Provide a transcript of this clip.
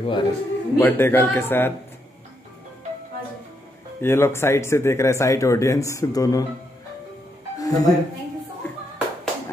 Birthday girl के साथ। ये लोग साइड से देख रहे हैं, साइड ऑडियंस दोनों।